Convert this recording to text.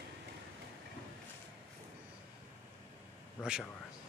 Rush hour.